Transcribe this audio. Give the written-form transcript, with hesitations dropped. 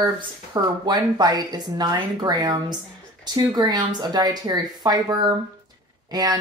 Carbs per one bite is 9 grams, 2 grams of dietary fiber, and